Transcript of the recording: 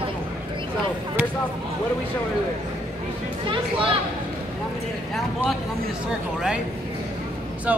So first off, what did we show earlier? He shoots to this left, and I'm gonna hit a down block, and I'm gonna circle, right? So.